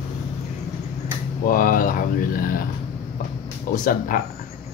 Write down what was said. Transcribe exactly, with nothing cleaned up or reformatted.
Wah, alhamdulillah. Pak, Pak Ustadz.